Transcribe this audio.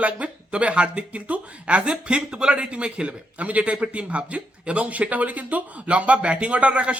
লাগবে। তবে হার্দিক কিন্তু as a fifth bowler এই টিমে খেলবে, আমি যে টাইপের টিম ভাবছি, এবং সেটা হলে কিন্তু লম্বা ব্যাটিং অর্ডার রাখা।